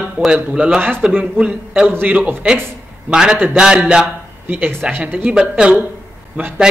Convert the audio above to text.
و L2. لو لاحظت بنقول L0 of x معناتها داله في x. عشان تجيب ال L محتاج.